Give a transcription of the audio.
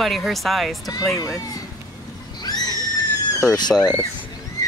Her size to play with. Her size.